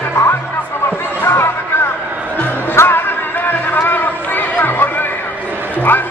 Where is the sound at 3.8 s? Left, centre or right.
Left.